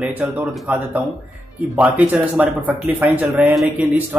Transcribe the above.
ले चलता हूँ और दिखा देता हूँ कि बाकी चैनल्स हमारे परफेक्टली फाइन चल रहे हैं, लेकिन इस।